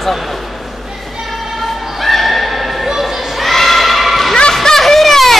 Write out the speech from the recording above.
Zabrał. Na Stachyrę!